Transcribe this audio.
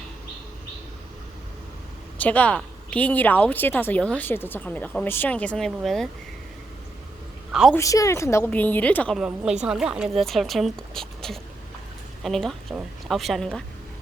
제가 비행기를 9시에 타서 6시에 도착합니다. 그러면 시간 계산해보면은 9시간을 탄다고 비행기를? 잠깐만, 뭔가 이상한데? 아니야, 내가 잘못, 아닌가? 잠깐만, 9시 아닌가?